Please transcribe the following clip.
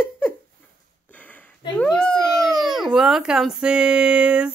Thank you, sis. Welcome, sis.